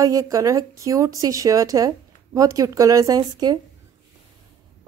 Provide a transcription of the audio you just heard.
ये कलर है, क्यूट सी शर्ट है, बहुत क्यूट कलर्स हैं इसके।